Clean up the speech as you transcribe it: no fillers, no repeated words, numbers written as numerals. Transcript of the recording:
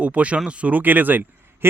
उपोषण सुरू केले जाईल. हे.